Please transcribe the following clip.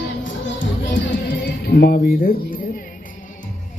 மாவீரர்.